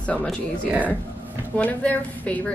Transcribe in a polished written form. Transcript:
So much easier. One of their favorite